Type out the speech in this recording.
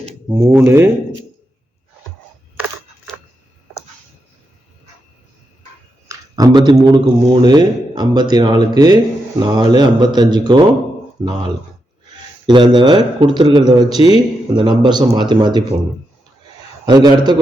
3, 53க்கு 3, 54க்கு 4, 55க்கும் 4. இதை அந்த கொடுத்துருக்கிறத வச்சு அந்த நம்பர்ஸை மாற்றி மாற்றி போடணும். அதுக்கு அடுத்த.